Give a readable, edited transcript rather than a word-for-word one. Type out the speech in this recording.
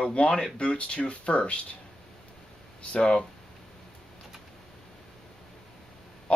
One it boots to first. So.